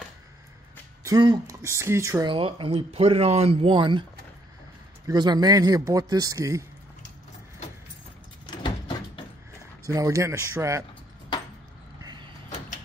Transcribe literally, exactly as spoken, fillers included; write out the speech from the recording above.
Two ski trailer, and we put it on one because my man here bought this ski. So now we're getting a strap.